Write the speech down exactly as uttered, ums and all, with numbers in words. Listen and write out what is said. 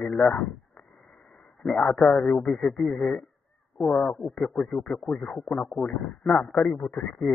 Alhamdulillah, ni hatari ubizebize wa upekuzi upekuzi huku na kule. Naam, karibu tusikie.